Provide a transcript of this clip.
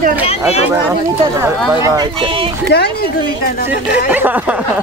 ありがとうございます。バイバイって。ジャニーズみたいな。